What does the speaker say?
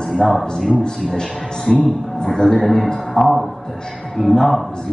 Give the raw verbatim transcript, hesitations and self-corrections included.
E nobres e lúcidas, sim, verdadeiramente altas e nobres.